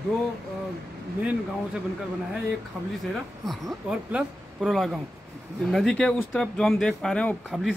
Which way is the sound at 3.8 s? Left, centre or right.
Centre.